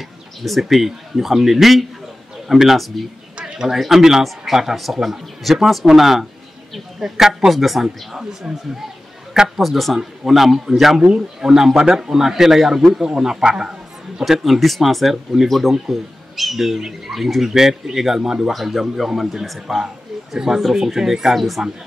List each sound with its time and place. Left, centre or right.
0.4 s speech: centre
3.3 s a sound: right
3.6 s a man's voice: centre
9.6 s a man's voice: centre
13.5 s music: centre
14.2 s a man's voice: centre
18.5 s speech: centre
20.3 s a man's voice: centre